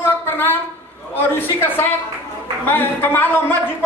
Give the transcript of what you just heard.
प्रणाम। और इसी के साथ मैं कमाल अहमद जी को।